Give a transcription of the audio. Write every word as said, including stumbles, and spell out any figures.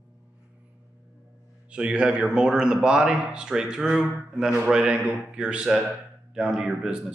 So you have your motor in the body straight through, and then a right angle gear set down to your business.